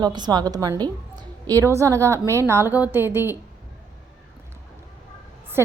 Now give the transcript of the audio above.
లోకి స్వాగతం అండి. ఈరోజు అనగా మే 4వ తేదీ.